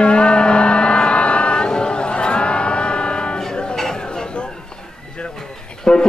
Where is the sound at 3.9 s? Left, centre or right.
Left.